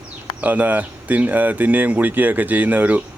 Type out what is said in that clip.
തിന്നുകയും കുടിക്കുകയൊക്കെ ചെയ്യുന്ന ഒരു.